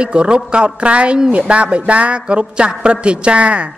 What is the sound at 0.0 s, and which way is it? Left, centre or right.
A woman's voice, right.